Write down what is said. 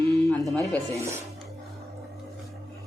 அந்த மாதிரி பிசையணும்.